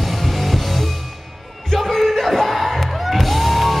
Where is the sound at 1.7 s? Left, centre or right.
Centre.